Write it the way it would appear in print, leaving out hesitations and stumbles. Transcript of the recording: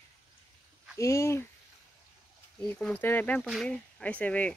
Y como ustedes ven, pues miren, ahí se ve.